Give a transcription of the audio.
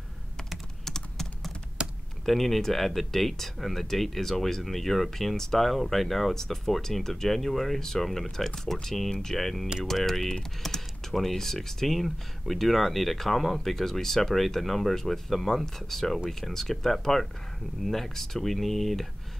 Then you need to add the date, and the date is always in the European style. Right now it's the 14th of January, so I'm going to type 14 January 2016. We do not need a comma because we separate the numbers with the month, so we can skip that part. Next, we need